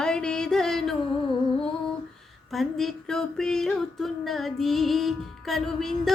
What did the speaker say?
పాడెదను. పందిట్లో పెళ్ళవుతున్నది కనువిందు.